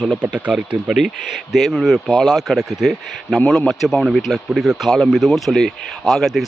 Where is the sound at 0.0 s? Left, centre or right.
Centre.